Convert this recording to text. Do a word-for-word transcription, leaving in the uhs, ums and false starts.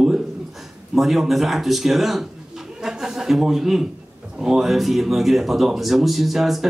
Marianne fra Erteskauen i Molden. Og er en fin og grepa dame, så hun syns jeg er spennende.